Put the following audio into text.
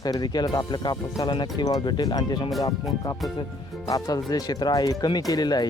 खरेदी केलं तर आपल्या कापसाला नक्की भाव भेटेल. आणि त्याच्यामध्ये आपण कापसाचं जे क्षेत्र आहे कमी केलेलं आहे.